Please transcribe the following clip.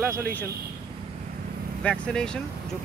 Solution vaccination, जो।